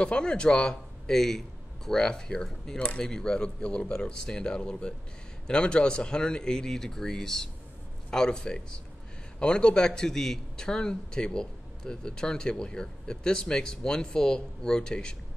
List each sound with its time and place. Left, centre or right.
0.0 s a man's voice: centre